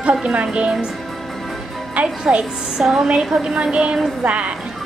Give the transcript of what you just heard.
Pokémon games. I played so many Pokémon games that